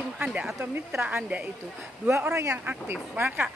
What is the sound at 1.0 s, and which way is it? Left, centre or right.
Speech, right.